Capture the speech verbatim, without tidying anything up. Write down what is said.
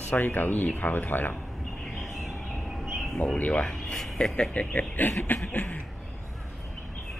西九二炮台啦，無聊啊！